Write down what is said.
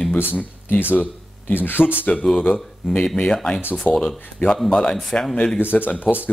Müssen, diesen Schutz der Bürger mehr einzufordern. Wir hatten mal ein Fernmeldegesetz, ein Postgesetz.